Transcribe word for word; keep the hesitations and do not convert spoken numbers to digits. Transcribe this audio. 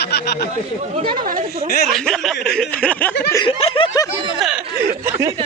இதானே வலது புறம்.